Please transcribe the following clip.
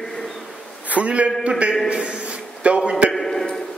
Fu ñu leen tuddee te waxuñ dëgg.